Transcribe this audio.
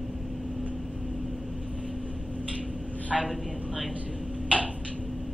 I would be inclined to.